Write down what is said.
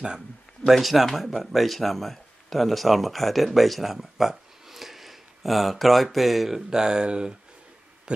ឆ្នាំ3ឆ្នាំហើយបាទ3ឆ្នាំហើយតើនៅសល់មួយខែទៀត3ឆ្នាំហើយបាទ។ ក្រោយពេលដែល